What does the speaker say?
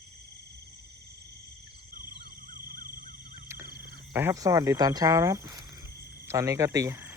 ไปครับ สวัสดีตอนเช้านะครับ ตอนนี้ก็ตี